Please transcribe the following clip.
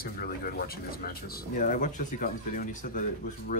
Seemed really good watching his matches. Yeah, I watched Jesse Kotton's video and he said that it was really.